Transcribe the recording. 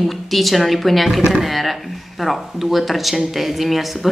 Butti, cioè non li puoi neanche tenere, però 2-3 centesimi al.